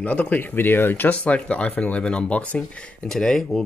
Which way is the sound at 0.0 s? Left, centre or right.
Left.